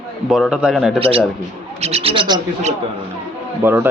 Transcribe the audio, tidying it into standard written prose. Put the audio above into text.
বড়টা থাকে না, এটা থাকে আর কি। এটা তো আর কিছু করতে পারবে না। বড়টা।